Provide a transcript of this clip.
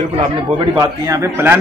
बिल्कुल, आपने बहुत बड़ी बात की। यहाँ पे प्लान।